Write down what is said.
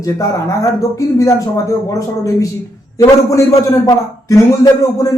জেতা রানাঘাট দক্ষিণ বিধানসভাতেও বড়সড় ডেফিসিট। এবার উপনির্বাচনের পালা। তৃণমূল দেখলো।